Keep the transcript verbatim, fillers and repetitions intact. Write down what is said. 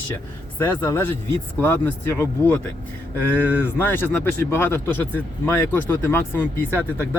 Все залежить від складності роботи. Е, знаю, що напишуть багато хто, що це має коштувати максимум п'ятдесят і так далі.